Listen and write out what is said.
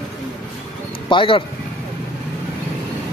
पाय काढ.